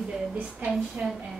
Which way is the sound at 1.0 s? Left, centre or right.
Centre.